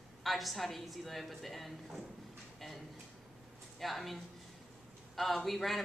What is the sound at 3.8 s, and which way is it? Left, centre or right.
Speech, centre.